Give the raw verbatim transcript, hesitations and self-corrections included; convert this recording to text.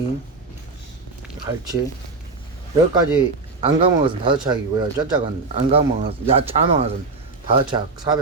갈치. 여기까지 안강망어선 다섯 착이고요. 저짝은 안강망어선, 야, 자망어선 다섯 착.